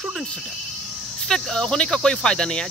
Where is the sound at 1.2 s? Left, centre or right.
Centre.